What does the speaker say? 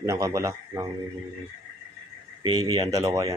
Ng pala, ng PME yan, dalawa yan.